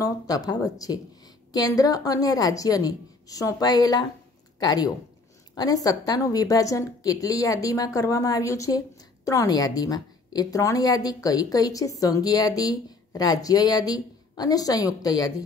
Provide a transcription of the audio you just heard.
તફાવત છે. કેન્દ્ર અને રાજ્યને સોંપાયેલા કાર્યો અને સત્તાનું વિભાજન કેટલી યાદીમાં કરવામાં આવ્યું છે? ત્રણ યાદીમાં. એ ત્રણ યાદી કઈ કઈ છે? સંઘ યાદી, રાજ્ય યાદી અને સંયુક્ત યાદી.